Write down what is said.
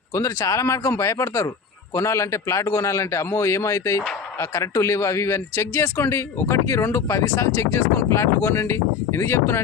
కొందరు చాలా మార్గం భయపడతారు కొనాలంటే, ప్లాట్ కొనాలంటే అమ్మో ఏమవుతాయి, కరెక్ట్ లేవు అవి ఇవి అని. చెక్ చేసుకోండి, ఒకటికి రెండు 10 సార్లు చెక్ చేసుకొని ప్లాట్లు కొనండి. ఎందుకు చెప్తున్నా?